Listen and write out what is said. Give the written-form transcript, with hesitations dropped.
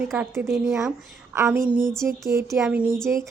কাটতে দিইনি আম, আমি নিজে কেটে আমি নিজেই।